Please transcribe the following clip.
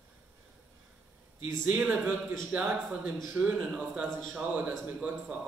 Die Seele wird gestärkt von dem Schönen, auf das ich schaue, das mir Gott vor